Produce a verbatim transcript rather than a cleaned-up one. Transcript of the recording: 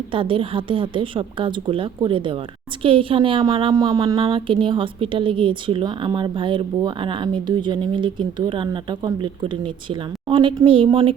তাদের হাতে হাতে সব কাজগুলা করে দেওয়ার। আজকে এখানে আমার আম্মু আমার নানাকে নিয়ে হসপিটালে গিয়েছিল। আমার ভাইয়ের বউ আর আমি দুইজনে মিলে কিন্তু রান্নাটা কমপ্লিট করে নিচ্ছিলাম। অনেক মেয়ে মনে।